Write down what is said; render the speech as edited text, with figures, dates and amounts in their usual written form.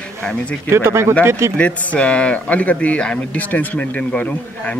हामी चाहिँ के त्यो तपाईँको त्यति लेट्स अलिकति हामी डिस्टेन्स मेन्टेन गरौँ। हामी।